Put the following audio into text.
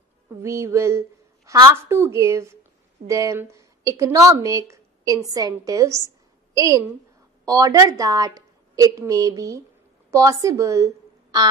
We will have to give them economic incentives in order that it may be possible.